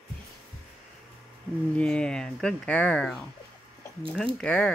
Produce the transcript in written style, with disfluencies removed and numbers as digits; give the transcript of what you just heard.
Yeah, good girl. Good girl.